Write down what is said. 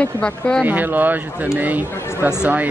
Que bacana. Tem relógio também, estação aí.